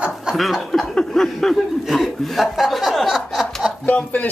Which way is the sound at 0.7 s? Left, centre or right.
Centre.